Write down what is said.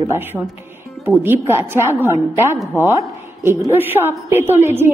বাসন, প্রদীপ, কাছা, ঘন্টা, ঘট, এগুলো সব পেতলে। যে।